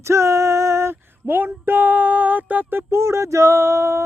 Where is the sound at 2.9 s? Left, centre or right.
Right.